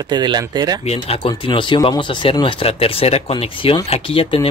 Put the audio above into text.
Delantera. Bien, a continuación vamos a hacer nuestra tercera conexión. Aquí ya tenemos